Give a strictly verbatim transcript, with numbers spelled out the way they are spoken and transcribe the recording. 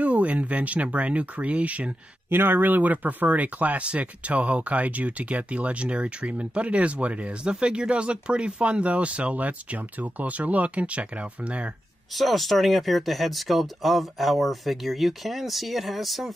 Invention, a brand new creation. You know, I really would have preferred a classic Toho Kaiju to get the legendary treatment, but it is what it is. The figure does look pretty fun though, so let's jump to a closer look and check it out from there. So, starting up here at the head sculpt of our figure, you can see it has some